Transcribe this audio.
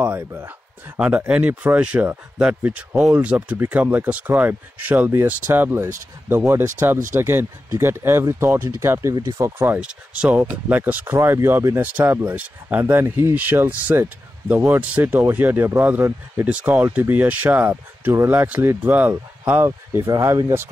Under any pressure, that which holds up to become like a scribe shall be established. The word established again, to get every thought into captivity for Christ. So, like a scribe, you have been established. And then he shall sit. The word sit over here, dear brethren, it is called to be yashab, to relaxedly dwell. How? If you're having a